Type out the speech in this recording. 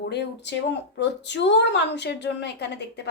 ভরে উঠছে এবং প্রচুর মানুষের জন্য এখানে দেখতে।